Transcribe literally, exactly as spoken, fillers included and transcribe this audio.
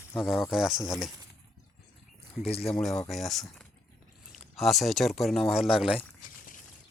बघा, हवा काय असं झालं आहे भिजल्यामुळे. हवा काही असं असा याच्यावर परिणाम व्हायला लागला आहे.